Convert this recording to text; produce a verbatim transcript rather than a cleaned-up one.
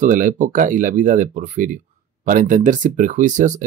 De la época y la vida de Porfirio, para entender sin prejuicios.